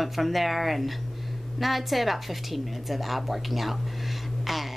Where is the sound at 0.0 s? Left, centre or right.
Centre.